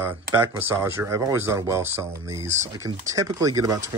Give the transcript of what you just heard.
Back massager. I've always done well selling these. I can typically get about